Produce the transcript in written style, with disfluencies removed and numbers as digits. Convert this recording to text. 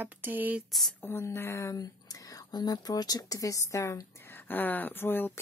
Updates on my project with the Royal.